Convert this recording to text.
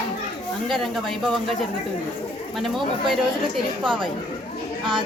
అంగరంగ వైభవంగా జరుగుతుంది. మనము 30 రోజులు తిరుప్పావై. ఆ.